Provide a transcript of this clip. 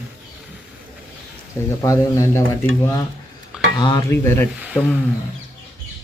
So இதை பாருங்க, நல்லா வடிவாக ஆறி வரட்டும்.